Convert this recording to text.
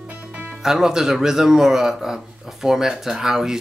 I don't know if there's a rhythm or a format to how he's